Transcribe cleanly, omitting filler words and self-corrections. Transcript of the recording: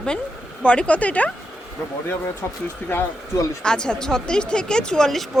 Body কত এটা? Body হবে 36 থেকে 44। আচ্ছা, 36 থেকে 44।